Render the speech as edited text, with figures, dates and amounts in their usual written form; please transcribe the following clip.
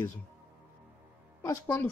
Mas quando